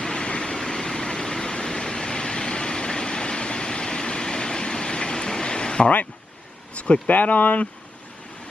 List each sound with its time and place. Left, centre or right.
0.0 s vehicle: left
7.1 s speech: left